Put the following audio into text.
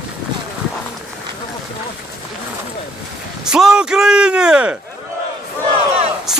Слава Україні!